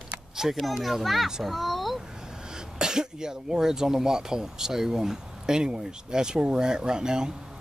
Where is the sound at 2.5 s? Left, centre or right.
Centre.